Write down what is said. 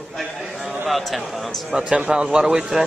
About 10 pounds. About 10 pounds water weight today?